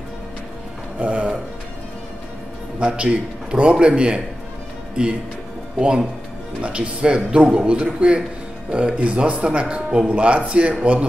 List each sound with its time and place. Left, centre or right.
0.9 s a man's voice: right
2.8 s a man's voice: right
5.8 s a man's voice: right